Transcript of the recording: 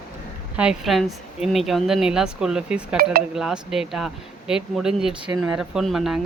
Hi friends, இன்றைக்கி வந்து நிலா ஸ்கூலில் ஃபீஸ் கட்டுறதுக்கு லாஸ்ட் டேட் முடிஞ்சிடுச்சுன்னு வேறு ஃபோன் பண்ணாங்க.